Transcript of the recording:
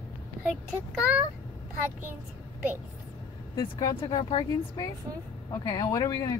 Her took our parking space. This girl took our parking space? Mm-hmm. Okay, and what are we gonna